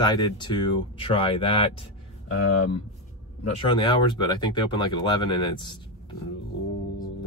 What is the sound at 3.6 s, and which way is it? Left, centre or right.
Speech, centre.